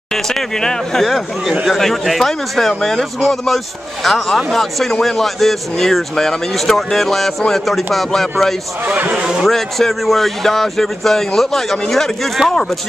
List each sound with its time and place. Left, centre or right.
0.1 s speech: centre
1.0 s speech: centre
8.8 s speech: right
9.5 s speech: centre